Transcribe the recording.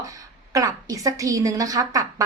กลับอีกสักทีหนึ่งนะคะ กลับไป